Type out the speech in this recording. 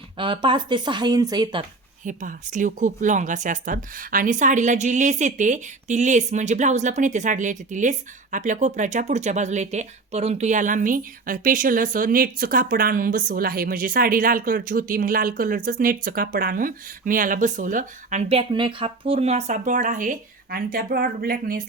5 ते 6 इंच येतात. हे पहा, स्लीव खूप लॉंग असे असतात. आणि साडीला जी लेस येते ती लेस म्हणजे ब्लाऊजला पण येते, साडीला येते ती लेस आपल्या कोपराच्या पुढच्या बाजूला येते. परंतु याला मी स्पेशल असं नेटचं कापड आणून बसवलं आहे. म्हणजे साडी लाल कलरची होती, मग लाल कलरचंच नेटचं कापड आणून मी याला बसवलं. आणि बॅक नेक हा पूर्ण असा ब्रॉड आहे आणि त्या ब्रॉड ब्लॅकनेस.